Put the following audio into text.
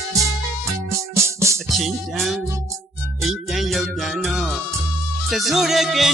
အချိန်တန်အိမ်ပြန်ရောက်ပြန်တော့တစိုးတဲ့ကဲ။